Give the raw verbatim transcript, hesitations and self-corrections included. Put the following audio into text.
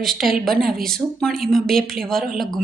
Style બનાવીશું, પણ એમાં બે ફ્લેવર અલગ.